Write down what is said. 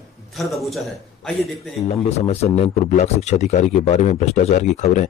धर दबोचा है। आइए देखते हैं। लंबे समय से नैनपुर ब्लॉक शिक्षा अधिकारी के बारे में भ्रष्टाचार की खबरें।